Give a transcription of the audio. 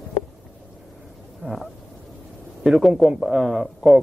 এরকম।